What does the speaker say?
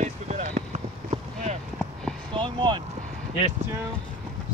Clear. Stalling 1. Yes. 2.